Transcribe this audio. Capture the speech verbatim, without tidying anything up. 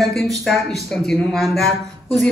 Banco emprestar, isto continua a andar, os